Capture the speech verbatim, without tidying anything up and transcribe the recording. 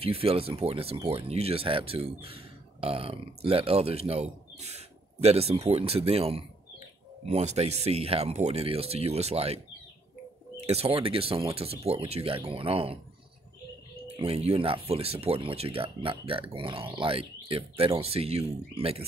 If you feel it's important, it's important. You just have to, um, let others know that it's important to them once they see how important it is to you. It's like, it's hard to get someone to support what you got going on when you're not fully supporting what you got not got going on. Like, if they don't see you making